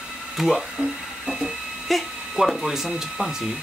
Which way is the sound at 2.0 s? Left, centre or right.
Centre.